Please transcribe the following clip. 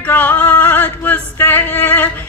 God was there.